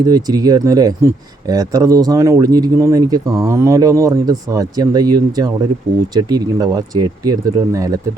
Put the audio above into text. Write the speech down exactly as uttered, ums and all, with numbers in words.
ചെയ്ത് വെച്ചിരിക്കുകയായിരുന്നു അല്ലേ. എത്ര ദിവസം അവനെ ഒളിഞ്ഞിരിക്കണമെന്ന് എനിക്ക് കാണണമല്ലോ എന്ന് പറഞ്ഞിട്ട് സച്ചി എന്താ ചെയ്യുമെന്ന് വെച്ചാൽ അവിടെ ഒരു പൂച്ചട്ടി ഇരിക്കുന്നുണ്ടാവും. ആ ചെട്ടി എടുത്തിട്ട് നിലത്തിട്ട്.